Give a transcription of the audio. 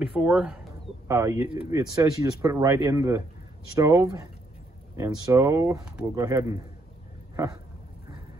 Before, it says you just put it right in the stove, and so we'll go ahead and